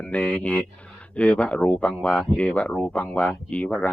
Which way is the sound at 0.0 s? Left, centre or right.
Left.